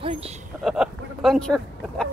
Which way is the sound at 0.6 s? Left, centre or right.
Centre.